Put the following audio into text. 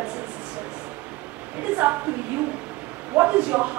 And sisters, it is up to you. What is your